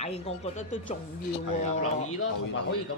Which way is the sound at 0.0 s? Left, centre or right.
Centre.